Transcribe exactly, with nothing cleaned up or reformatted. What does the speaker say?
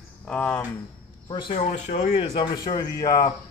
Um, first thing I want to show you is I'm going to show you the uh,